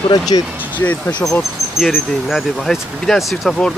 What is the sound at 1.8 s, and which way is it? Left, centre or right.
Speech, centre.